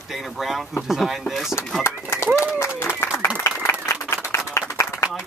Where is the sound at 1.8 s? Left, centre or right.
Left.